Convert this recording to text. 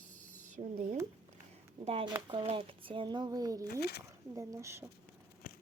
Сюди. Далі колекція Новий рік, де наша.